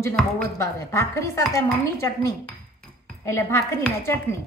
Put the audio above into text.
બહુ જ ભાવે. ભાખરી સાથે મમ્મી ચટણી, એટલે ભાખરીને ચટણી.